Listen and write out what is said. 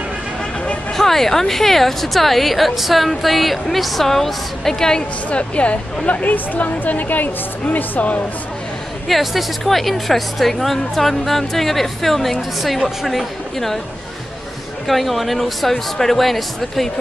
Hi, I'm here today at the Missiles Against, East London Against Missiles. Yes, this is quite interesting. I'm doing a bit of filming to see what's really, you know, going on, and also spread awareness to the people.